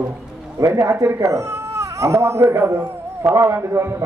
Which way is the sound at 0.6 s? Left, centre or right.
Right.